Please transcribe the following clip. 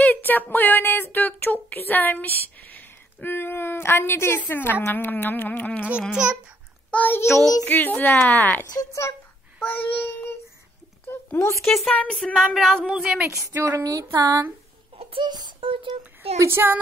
Ketçap mayonez dök. Çok güzelmiş. Anne değilsin. Ketçap. Çok güzel. Ketçap mayonez. Muz keser misin? Ben biraz muz yemek istiyorum Yiğitan. Bıçağını.